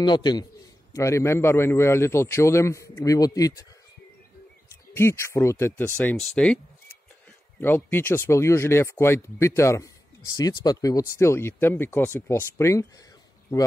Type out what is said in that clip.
Nothing. I remember when we were little children, we would eat peach fruit at the same state. Well, peaches will usually have quite bitter seeds, but we would still eat them because it was spring. We